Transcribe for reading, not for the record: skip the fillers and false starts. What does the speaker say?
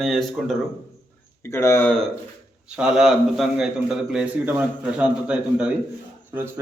చేసుకుంటారు. ఇక్కడ చాలా అద్భుతంగా అయితే ఉంటుంది ప్లేస్. ఇక్కడ మనకు ప్రశాంతత అయితే ఉంటుంది.